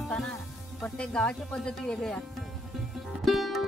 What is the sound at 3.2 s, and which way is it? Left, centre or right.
Music, centre.